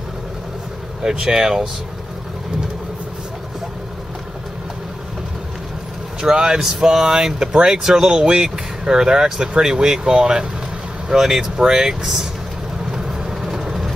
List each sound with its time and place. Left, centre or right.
1.2 s speech: centre
6.2 s speech: centre